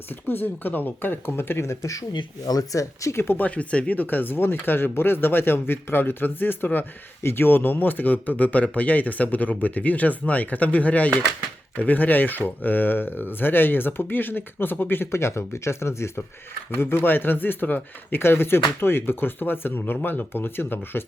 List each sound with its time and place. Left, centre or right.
0.3 s speech: left
1.7 s speech: left
2.5 s speech: left
3.2 s speech: left
16.7 s speech: left